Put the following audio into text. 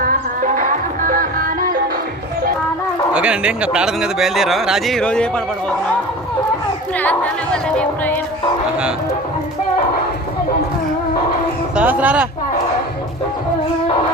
ఓకేనండి, ఇంకా ప్రార్థన కదా బయలుదేరాం. రాజీ, ఈరోజు ఏ పాట పాడబోతున్నావు? ప్రార్థన వలనే ప్రయాణం. ఆహా. సహస్రారా.